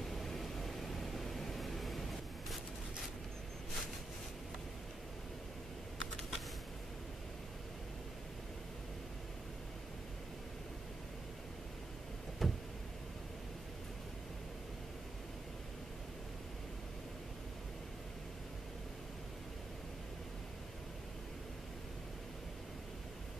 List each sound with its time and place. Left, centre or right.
0.0 s vehicle: centre
12.4 s vehicle: centre